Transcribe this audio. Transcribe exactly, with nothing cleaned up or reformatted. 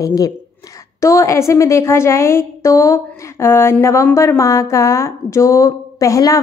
तो ऐसे में देखा जाए तो नवंबर माह का जो पहला।